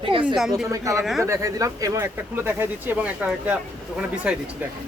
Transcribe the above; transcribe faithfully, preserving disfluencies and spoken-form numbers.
কম দাম দিল। প্রথমে কালার দুটো দেখাই দিলাম এবং একটা খুলে দেখাই দিচ্ছি এবং একটা একটা ওখানে বিছাই দিচ্ছি, দেখেন।